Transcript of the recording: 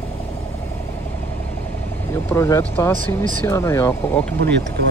E o projeto tá se iniciando aí, ó. Ó que bonito.